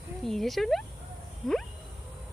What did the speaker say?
কি রে সোনা? হুম?